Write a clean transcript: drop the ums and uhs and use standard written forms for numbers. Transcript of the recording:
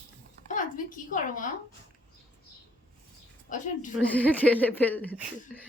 মা, তুমি কি করো মা? ঢেলে ফেলেছে।